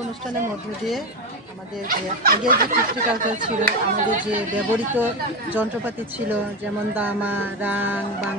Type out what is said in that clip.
অনুষ্ঠানের মধ্য দিয়ে আমাদের যে আগে যে কৃষ্টি কালচার ছিল, আমাদের যে ব্যবহৃত যন্ত্রপাতি ছিল, যেমন দামা, রাং,